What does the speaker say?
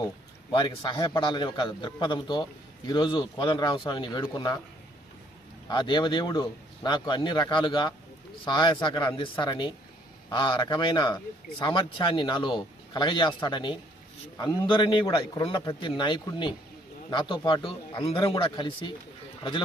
వారికి సహాయపడాలని ఒక దృక్పథంతో ఈరోజు కోదండరామస్వామిని వేడుకున్నా. ఆ దేవదేవుడు నాకు అన్ని రకాలుగా సహాయ సహకారం అందిస్తారని, ఆ రకమైన సామర్థ్యాన్ని నాలో కలగజేస్తాడని, అందరినీ కూడా ఇక్కడున్న ప్రతి నాయకుడిని నాతో పాటు అందరం కూడా కలిసి ప్రజల.